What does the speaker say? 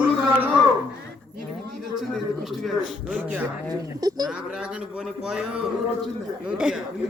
ఇది వచ్చింది, ఇది కుష్టి వ్యాధి. ఎవరికా? నాకు రాకండి పోనీ పోయో. వచ్చింది. ఎవరికా?